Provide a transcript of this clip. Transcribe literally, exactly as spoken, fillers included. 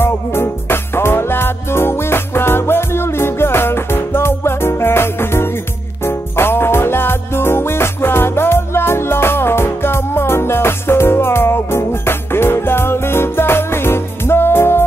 All I do is cry when you leave, girl. No way. All I do is cry all night long. Come on now, so girl, don't leave, don't leave, no.